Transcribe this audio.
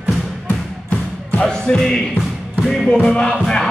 I see people without their